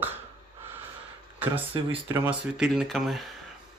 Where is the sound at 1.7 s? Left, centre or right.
Right.